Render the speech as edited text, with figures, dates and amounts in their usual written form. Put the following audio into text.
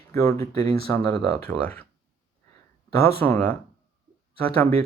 Gördükleri insanlara dağıtıyorlar. Daha sonra zaten bir